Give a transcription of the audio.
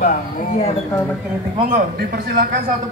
Iya betul, mengkritik. Monggo, dipersilakan satu.